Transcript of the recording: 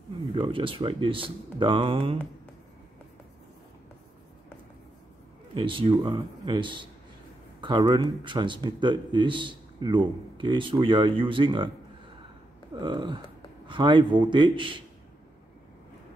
Maybe I'll just write this down as current transmitted is low. Okay, so you are using a high voltage.